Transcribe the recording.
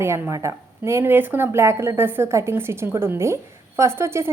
అనమాట. నేను వేసుకున్న black colour dress cutting stitching కూడా ఉంది. ఫస్ట్ వచ్చేసి.